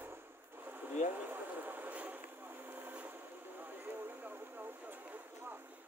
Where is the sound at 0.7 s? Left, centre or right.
Right.